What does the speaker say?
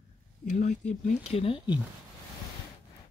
You like that blanket, eh?